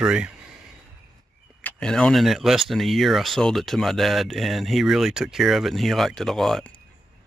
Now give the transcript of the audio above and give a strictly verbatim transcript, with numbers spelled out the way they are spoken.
And owning it less than a year, I sold it to my dad, and he really took care of it, and he liked it a lot.